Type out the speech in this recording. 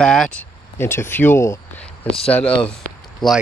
Fat into fuel instead of like